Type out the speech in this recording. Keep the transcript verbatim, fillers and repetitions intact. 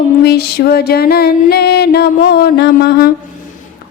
विश्वजनन्ये नमो नमः.